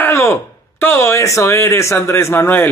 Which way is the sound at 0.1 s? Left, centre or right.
Left.